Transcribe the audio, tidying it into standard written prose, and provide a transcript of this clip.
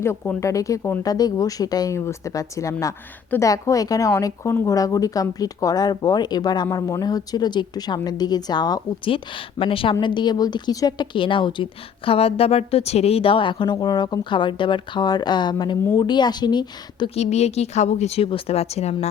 কোনটা রেখে কোনটা দেখবো সেটাই আমি বুঝতে পারছিলাম না। তো দেখো এখানে অনেকক্ষণ ঘোরাঘুরি কমপ্লিট করার পর এবার আমার মনে হচ্ছিল যে একটু সামনের দিকে যাওয়া উচিত, মানে সামনের দিকে বলতে কিছু একটা কেনা উচিত। খাবার দাবার তো ছেড়েই দাও, এখনও কোনো রকম খাবার দাবার খাওয়ার মানে মুডই আসেনি, তো কী দিয়ে কী খাবো কিছুই বুঝতে পারছিলাম না।